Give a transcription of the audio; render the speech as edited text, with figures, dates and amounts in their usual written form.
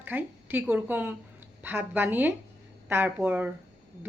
খাই, ঠিক ওরকম ভাত বানিয়ে তারপর।